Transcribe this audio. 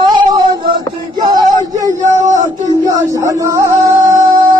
ولا تقاج وتنقاش حنا.